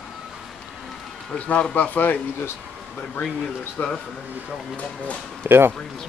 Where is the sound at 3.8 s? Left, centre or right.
Left.